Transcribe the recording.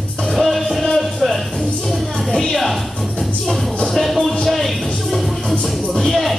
Close and open. Here. Step or change. Yes.